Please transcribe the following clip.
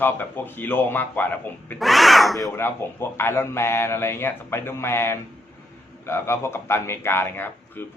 ชอบแบบพวกฮีโร่มากกว่านะผมเป็นมาเวลนะครับผมพวกไอรอนแมนอะไรเงี้ยสไปเดอร์แมน แล้วก็พวกกัปตันอเมริกาอะไรเงี้ยครับคือ